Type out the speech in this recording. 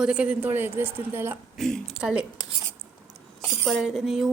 ಸೌತೆಕಾಯಿ ತಿಂತವಳೆ, egg rice ತಿಂತಾಯಿಲ್ಲ ಕಳ್ಳಿ. Super ಆಗೈತೆ. ನೀವು.